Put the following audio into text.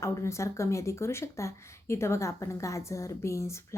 आवडीनुसार कमी अधिक करू शकता. इथं बघा आपण गाजर, बीन्स,